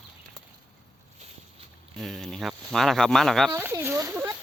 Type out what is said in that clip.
เออนี่ครับ มาแล้วครับมาแล้วครับ เอาสิรู้มือ